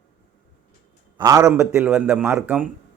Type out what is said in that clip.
ஆரம்பத்தில் வந்த மார்க்கம்.